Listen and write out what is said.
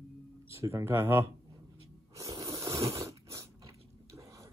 吃看看哈。